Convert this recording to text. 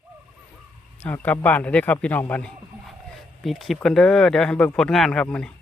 เอากลับบ้านแล้วเด้อครับพี่น้องบ้านนี้ ปิดคลิปกันเด้อเดี๋ยวให้เบิ่งผลงานครับมื้อนี้